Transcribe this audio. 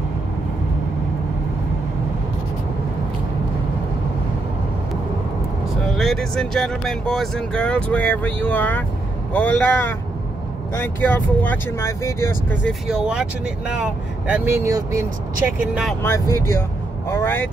So ladies and gentlemen, boys and girls, wherever you are, hola. Thank you all for watching my videos, because if you're watching it now, that means you've been checking out my video. All right.